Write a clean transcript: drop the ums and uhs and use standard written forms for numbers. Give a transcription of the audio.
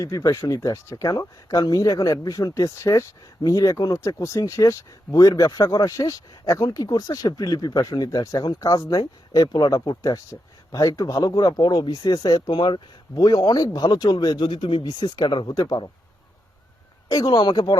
Preparation নিতে আসছে। কেন? কারণ মিহির এখন অ্যাডমিশন টেস্ট শেষ, মিহির এখন হচ্ছে কোচিং শেষ, বইয়ের ব্যবসা করা শেষ, এখন কি করছে সে প্রিলি প্রিপারেশন নিতে আসছে। এখন কাজ নাই, এই পোলাটা পড়তে আসছে। ভাই একটু ভালো করে পড়ো, বিসিএস এ তোমার বই অনেক ভালো চলবে যদি তুমি বিসিএস ক্যাডার হতে পারো। এগুলো আমাকে পড়া।